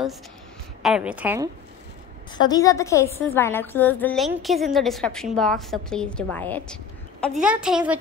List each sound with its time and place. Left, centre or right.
0.8 s a woman's voice: centre
2.3 s a woman's voice: centre